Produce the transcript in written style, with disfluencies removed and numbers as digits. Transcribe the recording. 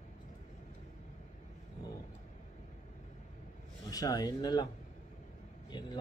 Oh. O siya, yun na lang. Yan lang.